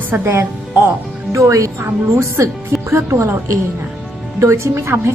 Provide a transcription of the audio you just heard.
แสดงออกโดยความรู้สึกที่เพื่อตัวเราเองอะโดยที่ไม่ทำให้